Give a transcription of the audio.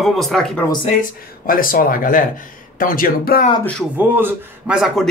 Vou mostrar aqui pra vocês. Olha só lá, galera. Tá um dia nublado, chuvoso, mas acordei.